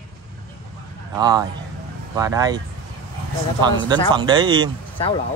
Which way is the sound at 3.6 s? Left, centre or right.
Centre.